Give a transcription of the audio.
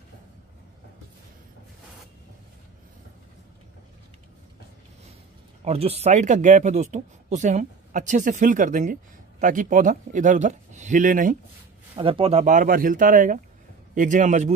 और जो साइड का गैप है दोस्तों उसे हम अच्छे से फिल कर देंगे ताकि पौधा इधर उधर हिले नहीं। अगर पौधा बार बार हिलता रहेगा, एक जगह मजबूत।